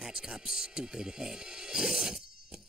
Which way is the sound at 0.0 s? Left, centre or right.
Centre.